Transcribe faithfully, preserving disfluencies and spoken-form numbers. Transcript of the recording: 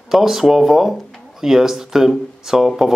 To słowo jest tym, co powoduje.